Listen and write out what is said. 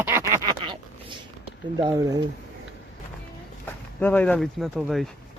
Dobra. Dawaj, Dawid, na to wejdź.